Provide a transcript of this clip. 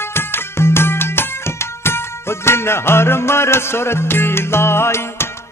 जिन हर मर सुरती लाई।